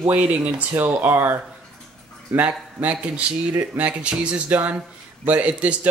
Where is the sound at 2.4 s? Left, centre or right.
Centre.